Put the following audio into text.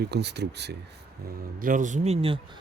Конструкції. Для розуміння.